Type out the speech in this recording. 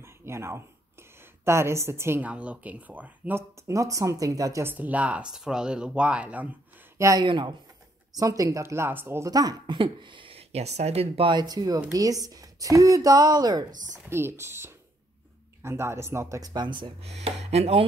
you know. That is the thing I'm looking for. Not something that just lasts for a little while and yeah, you know, something that lasts all the time. Yes, I did buy two of these, $2 each. And that is not expensive. And